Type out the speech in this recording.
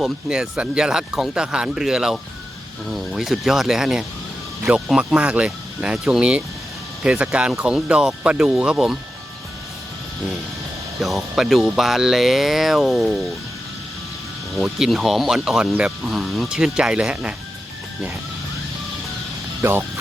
ผมเนี่ยสัญลักษณ์ของทหารเรือเรา โอ้โหสุดยอดเลยฮะเนี่ย ดกมากๆเลยนะช่วงนี้ เทศกาลของดอกประดู่ครับผม นี่ ดอกประดู่บานแล้ว โอ้โหกลิ่นหอมอ่อนๆแบบชื่นใจเลยฮะนะ เนี่ย ดอก